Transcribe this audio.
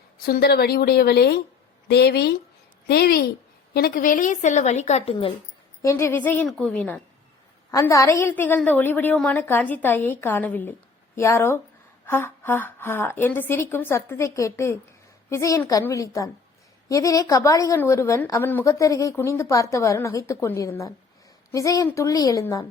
சுந்தர வடிவுடையவளே, தேவி, தேவி, எனக்கு வெளியே செல்ல வழிகாட்டுங்கள் என்று விஜயன் கூவினான். அந்த அறையில் திகழ்ந்த ஒளி வடிவமான காஞ்சி தாயை காணவில்லை. யாரோ ஹ ஹ ஹ என்று சிரிக்கும் சத்தத்தை கேட்டு விஜயன் கண் விழித்தான். எதிரே கபாலிகன் ஒருவன் அவன் முகத்தருகே குனிந்து பார்த்தவாறு நகைத்துக் கொண்டிருந்தான். விஜயன் துள்ளி எழுந்தான்.